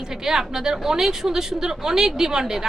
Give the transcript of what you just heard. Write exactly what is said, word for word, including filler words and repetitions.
থেকে আপনাদের অনেক সুন্দর সুন্দর অনেক ডিমান্ডেড।